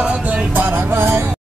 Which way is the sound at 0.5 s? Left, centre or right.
Right.